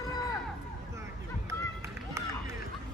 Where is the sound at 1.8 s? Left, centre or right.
Centre.